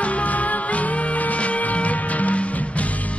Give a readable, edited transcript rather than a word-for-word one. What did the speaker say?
Ma vie.